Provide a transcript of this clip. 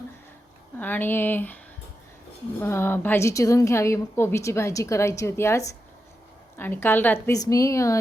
आणि भाजी चिरून घ्यावी, मग कोबीची भाजी करायची होती आज. आणि काल रात्रीच मी.